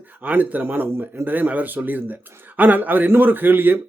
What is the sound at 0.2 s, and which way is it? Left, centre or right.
A man's voice, right.